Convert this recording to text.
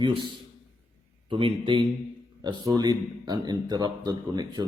Use to maintain a solid uninterrupted connection.